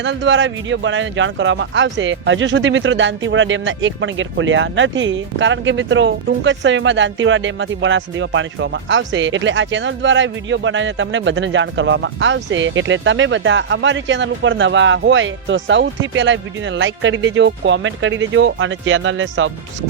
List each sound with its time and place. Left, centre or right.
0.0 s speech: right